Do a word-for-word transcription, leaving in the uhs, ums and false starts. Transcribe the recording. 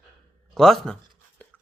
Класно?